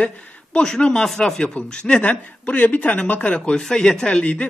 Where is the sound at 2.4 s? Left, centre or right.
Left.